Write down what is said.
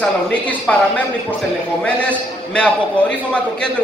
Θεσσαλονίκης παραμένουν υποστελεχωμένες με αποκορύφωμα το κέντρο.